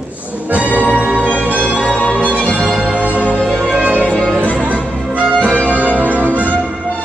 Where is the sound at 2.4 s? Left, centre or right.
Left.